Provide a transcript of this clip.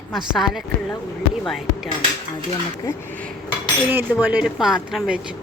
മസാലക്കുള്ള ഉള്ളി വഴറ്റാണ് ആദ്യം നമുക്ക്. ഇനി ഇതുപോലൊരു പാത്രം വെച്ചിട്ട്.